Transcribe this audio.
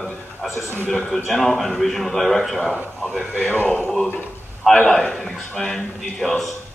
Assistant Director General and Regional Director of FAO, will highlight and explain details.